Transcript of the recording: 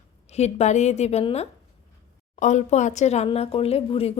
Hit বাড়িয়ে দিবেন না। অল্প আঁচে রান্না করলে ভুঁড়িগুলো।